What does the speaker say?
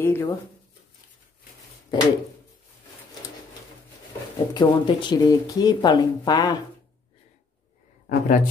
Ó. Peraí. É porque ontem eu tirei aqui pra limpar a prateleira.